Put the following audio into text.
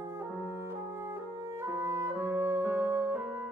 (no speech)